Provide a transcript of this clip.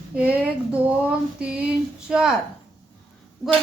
1, 2, 3, 4.